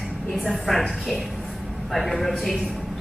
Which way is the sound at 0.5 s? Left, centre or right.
Centre.